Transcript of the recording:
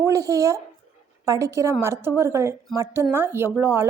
மூலிகையை படிக்கிற மருத்துவர்கள் மட்டும்தான் எவ்வளோ.